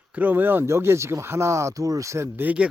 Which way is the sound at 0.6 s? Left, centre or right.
Right.